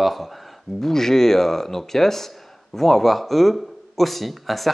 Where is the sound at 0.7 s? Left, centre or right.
Centre.